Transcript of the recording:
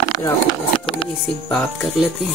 फिर आप लोगों से थोड़ी सी बात कर लेते हैं।